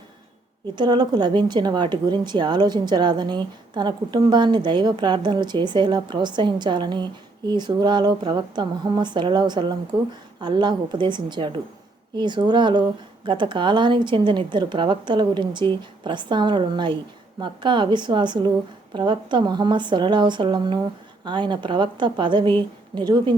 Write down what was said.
ఇతరులకు లభించిన వాటి గురించి ఆలోచించరాదని, తన కుటుంబాన్ని దైవ ప్రార్థనలు చేసేలా ప్రోత్సహించాలని ఈ సూరాలో ప్రవక్త ముహమ్మద్ సల్లల్లాహు అలైహి వసల్లంకు అల్లాహ్ ఉపదేశించాడు. ఈ సూరాలో గత కాలానికి చెందిన ఇద్దరు ప్రవక్తల గురించి ప్రస్తావనలున్నాయి. మక్కా అవిశ్వాసులు ప్రవక్త ముహమ్మద్ సల్లల్లాహు అలైహి వసల్లంను ఆయన ప్రవక్త పదవి నిరూపించ.